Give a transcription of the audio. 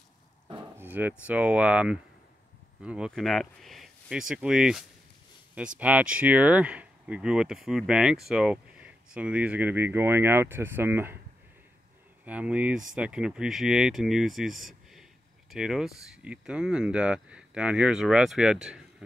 This is it. So I'm looking at basically this patch here we grew at the food bank, so some of these are going to be going out to some families that can appreciate and use these potatoes, eat them. And down here is the rest. We had